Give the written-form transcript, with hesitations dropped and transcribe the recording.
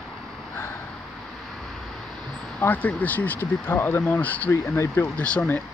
I think this used to be part of the monastery and they built this on it.